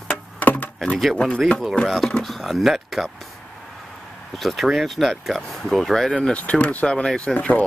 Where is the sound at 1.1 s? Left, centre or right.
Centre.